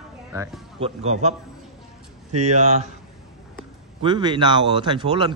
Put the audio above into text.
Đấy, quận Gò Vấp. Thì quý vị nào ở thành phố lân